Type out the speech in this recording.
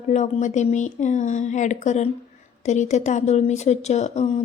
ब्लॉगमध्ये मी ॲड करेन. तर इथं तांदूळ मी स्वच्छ.